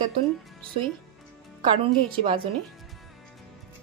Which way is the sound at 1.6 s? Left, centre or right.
Centre.